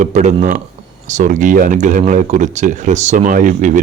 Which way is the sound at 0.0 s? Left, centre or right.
Right.